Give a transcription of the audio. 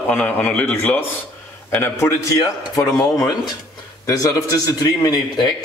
On a little cloth, and I put it here for the moment. There's sort of just a 3-minute egg.